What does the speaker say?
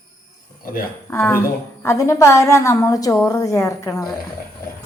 അതെയാ? ആ. അപ്പൊ ഇതോ? അതിന് പകരം നമ്മൾ ചോറ് ചേർക്കണത്.